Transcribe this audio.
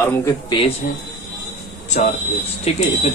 के पेज हैं, 4 पेज, ठीक है। इसमें।